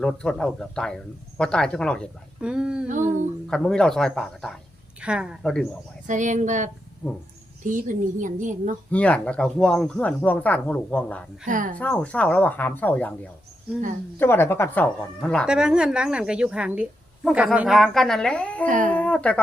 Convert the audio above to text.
รถชนเอาเกือบตาย พอตายที่ของเราเฮ็ดไว้ อืม คันบ่มีเราซอยป้าก็ตาย ค่ะ เราดึงออกไว้ แสดงว่า อืม ผีเพิ่นนี่เฮี้ยนแฮงเนาะ เฮี้ยนแล้วก็ห่วงเฮือนห่วงซ่านห่วงลูกห่วงหลาน ค่ะ เศร้าเศร้าแล้วว่าห้ามเศร้าอย่างเดียว ค่ะ จะว่าได้ประกันเศร้าก่อนมันลาก แต่ว่าเฮือนหลังนั้นก็อยู่ข้างเดียว มันก็ข้างๆกันนั่นแหละ ค่ะ แต่